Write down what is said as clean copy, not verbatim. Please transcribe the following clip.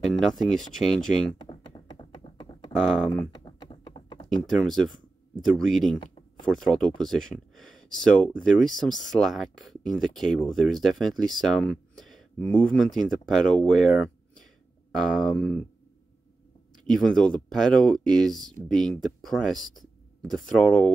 And nothing is changing in terms of the reading for throttle position. So there is some slack in the cable. There is definitely some movement in the pedal where even though the pedal is being depressed, the throttle